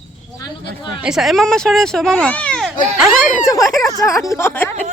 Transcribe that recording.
এসো, এ মামা সরে এসো মামা। হয়ে গেছে, হয়ে গেছে, আর নয়।